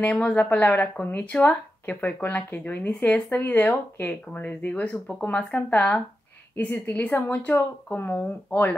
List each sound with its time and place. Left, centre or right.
0.0 s speech: centre